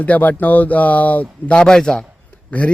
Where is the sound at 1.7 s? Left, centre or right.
Centre.